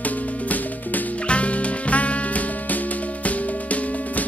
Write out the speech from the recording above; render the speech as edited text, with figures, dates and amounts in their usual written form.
(no speech)